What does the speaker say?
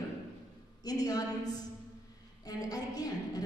In the audience, and again, at